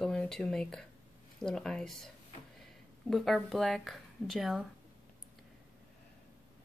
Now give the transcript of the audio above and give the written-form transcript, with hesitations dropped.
Going to make little eyes with our black gel.